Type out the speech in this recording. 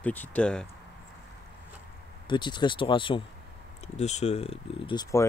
Petite restauration de ce problème.